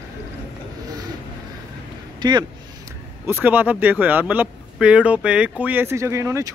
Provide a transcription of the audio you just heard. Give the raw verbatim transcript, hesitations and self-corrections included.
ठीक है। उसके बाद अब देखो यार, मतलब पेड़ों पे कोई ऐसी जगह इन्होंने।